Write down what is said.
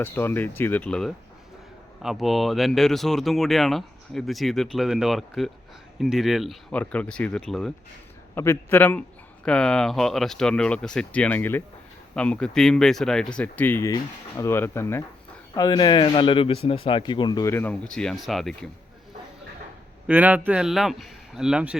Restaurant ചെയ്തിട്ടുള്ളത്. അപ്പോൾ ഇതെന്റെ ഒരു സുഹൃത്തും കൂടിയാണ് ഇത് ചെയ്തിട്ടുള്ളത്, ഇതിന്റെ വർക്ക്, ഇൻറ്റീരിയൽ വർക്കുകളൊക്കെ ചെയ്തിട്ടുള്ളത്. അപ്പോൾ ഇത്തരം റെസ്റ്റോറൻറ്റുകളൊക്കെ സെറ്റ് ചെയ്യണമെങ്കിൽ നമുക്ക് തീം ബേസ്ഡായിട്ട് സെറ്റ് ചെയ്യുകയും അതുപോലെ തന്നെ അതിനെ നല്ലൊരു ബിസിനസ്സാക്കി കൊണ്ടുവരികയും നമുക്ക് ചെയ്യാൻ സാധിക്കും. ഇതിനകത്ത് എല്ലാം എല്ലാം.